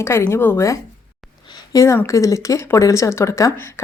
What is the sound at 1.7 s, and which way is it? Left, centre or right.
A woman's voice, left.